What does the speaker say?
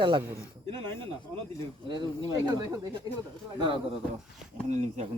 লাগবে না। দাঁড়াও দাঁড়াও দাঁড়াও, এখানে নিচে এখন।